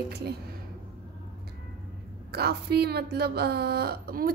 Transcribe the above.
देख लें, काफ़ी मतलब।